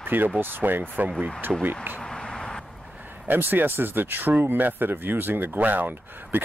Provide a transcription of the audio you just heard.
Repeatable swing from week to week. MCS is the true method of using the ground.